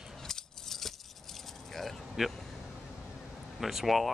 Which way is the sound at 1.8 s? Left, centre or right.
Centre.